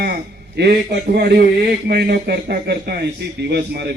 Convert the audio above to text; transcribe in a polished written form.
એક અઠવાડિયું, એક મહિનો કરતા કરતા 80 દિવસ મારે.